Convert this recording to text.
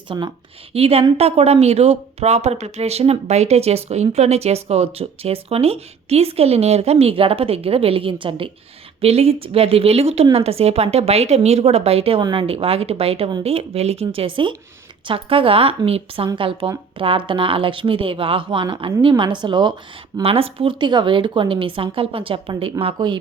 ఇదంతా కూడా మీరు ప్రాపర్ ప్రిపరేషన్ బయటే ఇంట్లోనే చేసుకోవచ్చు. చేసుకొని తీసుకెళ్ళి నేరుగా మీ గడప దగ్గర వెలిగించండి. అది వెలుగుతున్నంతసేపు అంటే బయట మీరు కూడా బయటే ఉండండి, వాకిటి బయట ఉండి వెలిగించేసి చక్కగా మీ సంకల్పం, ప్రార్థన, ఆ లక్ష్మీదేవి ఆహ్వానం అన్నీ మనసులో మనస్ఫూర్తిగా వేడుకోండి. మీ సంకల్పం చెప్పండి, మాకు ఈ